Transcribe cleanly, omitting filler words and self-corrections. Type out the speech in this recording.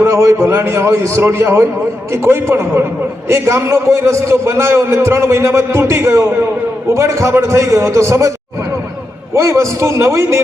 હોય, ભલાણીયા હોય, ઈસરોડિયા હોય કે કોઈ પણ હોય, એ ગામનો કોઈ રસ્તો બનાવ્યો અને 3 મહિનામાં તૂટી ગયો, ઉબડ ખાબડ થઈ ગયો, તો સમજ કોઈ વસ્તુ નવી.